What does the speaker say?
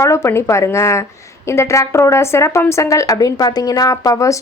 Follow பண்ணி பாருங்கள். இந்த டிராக்டரோட சிறப்பம்சங்கள் அப்படின்னு பார்த்தீங்கன்னா பவர்